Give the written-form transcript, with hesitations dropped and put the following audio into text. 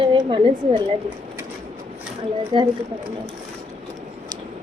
மனசு வரல, அழகாக இருக்குது பாருங்க.